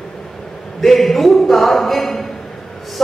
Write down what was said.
They do target.